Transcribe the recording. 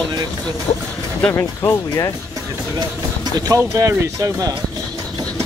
Different coal, yeah. The coal varies so much.